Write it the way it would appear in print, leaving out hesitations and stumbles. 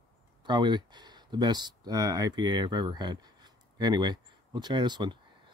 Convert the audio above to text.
Probably the best IPA I've ever had. Anyway, we'll try this one.